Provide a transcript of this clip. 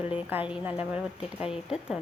കഴുകി നല്ലപോലെ വൃത്തിയായിട്ട് കഴുകിയിട്ട്.